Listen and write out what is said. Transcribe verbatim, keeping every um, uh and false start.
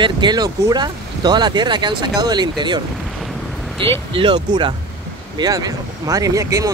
Qué locura toda la tierra que han sacado del interior. ¡Qué locura! Mirad, mirad, madre mía, qué